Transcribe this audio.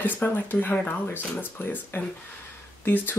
I spent like $300 in this place, and these two